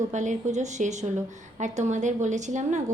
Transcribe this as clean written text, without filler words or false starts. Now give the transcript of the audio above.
গোপালের পুজো শেষ হলো। আর তোমাদের বলেছিলাম না।